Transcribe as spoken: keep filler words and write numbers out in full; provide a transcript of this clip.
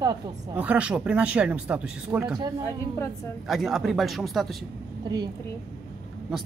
Статуса. Ну, хорошо, при начальном статусе сколько? Один процент. Один, а при большом статусе? Три. Три.